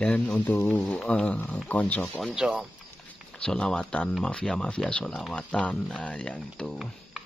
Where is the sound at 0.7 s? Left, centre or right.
Left.